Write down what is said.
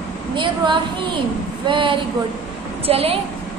Rahim. Very good. चलें।